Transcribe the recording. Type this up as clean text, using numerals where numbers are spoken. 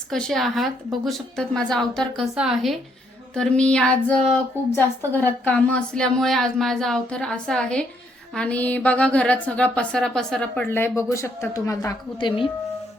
कसे आहात? बघू शकतात माझा अवतार कसा आहे. तर मी आज खूप जास्त घरात कामं असल्यामुळे आज माझा अवतार असा आहे. आणि बघा, घरात सगळा पसारा पसारा पडलाय, बघू शकता, तुम्हाला दाखवते मी.